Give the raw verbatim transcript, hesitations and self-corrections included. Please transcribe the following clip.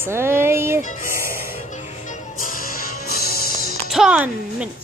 Say ten minutes.